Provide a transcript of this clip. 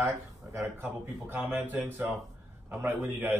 I got a couple people commenting, so I'm right with you guys.